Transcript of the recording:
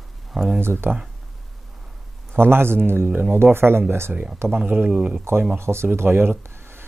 هننزل تحت، فنلاحظ ان الموضوع فعلا بقى سريع. طبعا غير القائمة الخاصة بيه اتغيرت.